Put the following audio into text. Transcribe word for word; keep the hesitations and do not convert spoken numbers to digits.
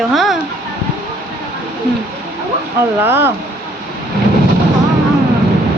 হ্যাঁ, হুম, আল্লাহ।